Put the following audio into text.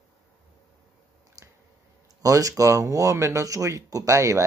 Oiskohan huomenna suihkupäivä?